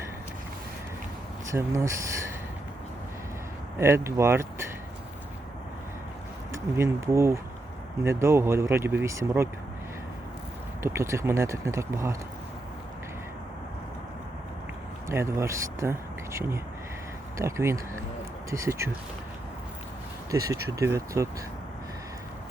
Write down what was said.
Це в нас Едвард. Він був недовго, вроді би 8 років. Тобто цих монеток не так багато. Едвардс, так чи ні? Так, він 1900.